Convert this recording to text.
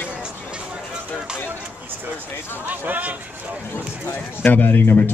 Now batting number